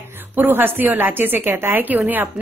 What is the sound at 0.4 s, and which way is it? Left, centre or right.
A woman's voice, right.